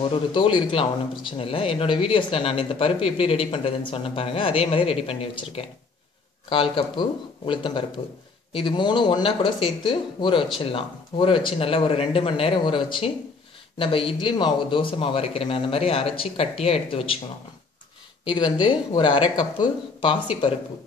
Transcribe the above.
ஒரு ஒரு தோல் இருக்கலாம், ஒன்றும் பிரச்சனை இல்லை. என்னோடய வீடியோஸில் நான் இந்த பருப்பு எப்படி ரெடி பண்ணுறதுன்னு சொன்ன பாருங்கள், அதே மாதிரி ரெடி பண்ணி வச்சுருக்கேன். 1/4 கப்பு உளுத்தம் பருப்பு. இது மூணும் ஒன்றா கூட சேர்த்து ஊற வச்சிடலாம். ஊற வச்சு நல்லா ஒரு 2 மணி நேரம் ஊற வச்சு நம்ம இட்லி மாவு தோசை மாவு அரைக்கிறோமே அந்த மாதிரி அரைச்சி கட்டியாக எடுத்து வச்சுக்கணும். இது வந்து ஒரு 1/2 கப்பு பாசி பருப்பு.